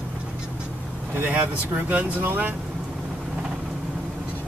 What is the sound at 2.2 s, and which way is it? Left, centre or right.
Speech, right.